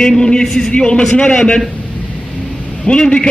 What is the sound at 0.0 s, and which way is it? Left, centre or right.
A man's voice, centre.